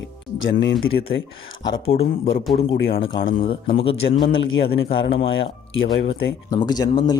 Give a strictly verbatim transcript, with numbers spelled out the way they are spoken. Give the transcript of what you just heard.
ജനനേന്ദ്രിയത്തെ അറപ്പോടും വെറുപ്പോടും കൂടിയാണ് കാണുന്നത്. നമുക്ക് ജന്മം നൽകി അതിന് കാരണമായ ഈ അവയവത്തെ നമുക്ക് ജന്മം നൽകി.